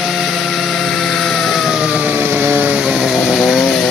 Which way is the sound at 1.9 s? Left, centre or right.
Right.